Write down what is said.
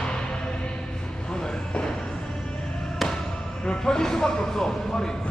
그러네. 그럼 펴질 수밖에 없어, 팔이.